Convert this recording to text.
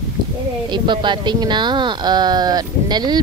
இப்போ பார்த்தீங்கன்னா நெல்.